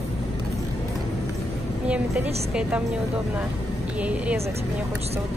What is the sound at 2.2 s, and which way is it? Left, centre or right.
Speech, right.